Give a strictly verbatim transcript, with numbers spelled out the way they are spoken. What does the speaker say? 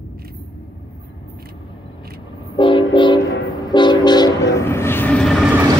(no speech)